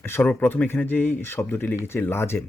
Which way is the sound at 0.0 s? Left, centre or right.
Left.